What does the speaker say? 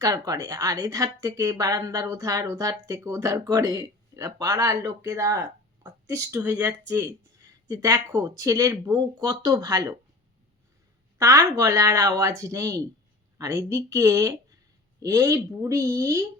করে, আর এধার থেকে বারান্দার ওধার, ওধার থেকে ওধার করে। এরা পাড়ার লোকেরা অতিষ্ঠ হয়ে যাচ্ছে যে দেখো ছেলের বউ কত ভালো, তার গলার আওয়াজ নেই, আর এদিকে এই বুড়ি।